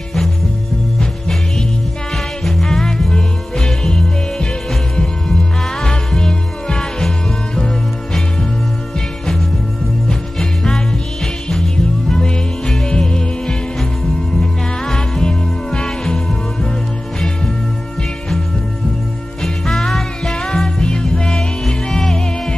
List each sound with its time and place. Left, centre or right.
2.4 s music: centre
10.0 s music: centre
19.4 s music: centre
20.4 s music: centre